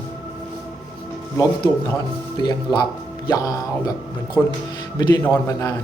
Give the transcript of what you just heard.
ล้มตัวนอนเตียงหลับยาวแบบเหมือนคนไม่ได้นอนมานาน